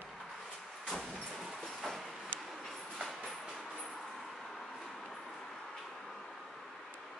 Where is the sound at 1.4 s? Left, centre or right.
Centre.